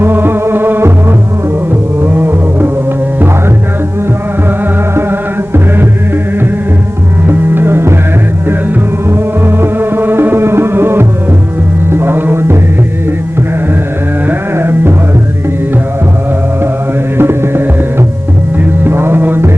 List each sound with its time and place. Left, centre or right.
0.0 s music: right
2.0 s music: right
7.3 s music: right
9.0 s music: right
14.3 s carnatic music: right
17.2 s music: right
18.9 s music: right